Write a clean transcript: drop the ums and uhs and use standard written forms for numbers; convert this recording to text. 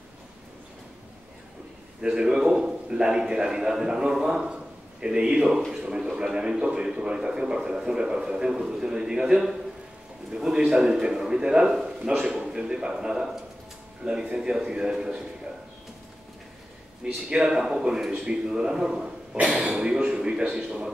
Desde luego, la literalidad de la norma, he leído instrumento de planeamiento, proyecto de urbanización, parcelación, reparcelación, construcción, edificación. Desde el punto de vista del tenor literal, no se comprende para nada la licencia de actividades clasificadas. Ni siquiera tampoco en el espíritu de la norma, porque, como digo, se ubica ese instrumento.